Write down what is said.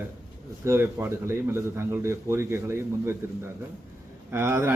தேவைப்பாடுகளையும் அல்லது தங்களுடைய கோரிக்கைகளையும் முன்வைத்திருந்தார்கள். அதன்